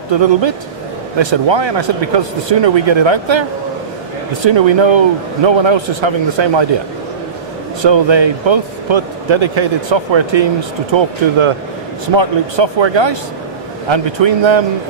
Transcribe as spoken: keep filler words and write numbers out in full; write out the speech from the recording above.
A little bit. They said, why? And I said, because the sooner we get it out there, the sooner we know no one else is having the same idea. So they both put dedicated software teams to talk to the SmartLoop software guys, and between them